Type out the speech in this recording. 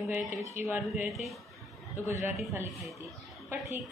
गए थे, पिछली बार भी गए थे तो गुजराती थाली खाई थी, पर ठीक।